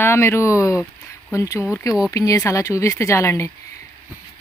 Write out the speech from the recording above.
మీరు కొంచెం ఊరికే ఓపెన్ చేసి అలా చూపిస్తే చాలండి.